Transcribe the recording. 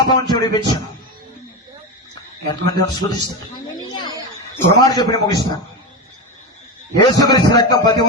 పాపం నుంచి విడిపించను. ఎంతమంది స్తుతిస్తారు? ఒక మాట చెప్పి ముగిస్తాను. యేసుక్రీస్తు రక్తం ప్రతి.